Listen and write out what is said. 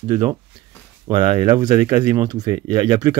dedans. Voilà, et là vous avez quasiment tout fait. Il n'y a plus qu'à